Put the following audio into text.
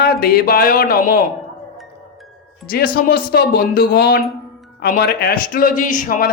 দেবায় নমঃ। যে সমস্ত বন্ধুগণ আমার অ্যাস্ট্রোলজি সমাধান।